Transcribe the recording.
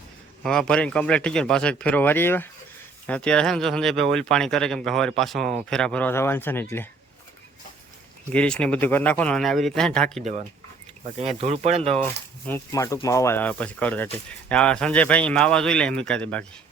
હવા ભરીને કમ્પ્લીટ થઈ ગયો ને પાછો એક ફેરો વારી આવ્યા. અત્યારે છે ને જો સંજયભાઈ ઓઇલ પાણી કરે, કેમ કે સવારે પાછો ફેરા ભરવા જવાનું છે ને, એટલે ગિરીશને બધું કરી નાખવાનું અને આવી રીતના ઢાંકી દેવાનું. બાકી અહીંયા ધૂળ પડે ને તો હુંકમાં ટૂંકમાં અવાજ આવે પછી કડકડાટી. આ સંજયભાઈ માવા જોઈ લે મૂક્યા બાકી.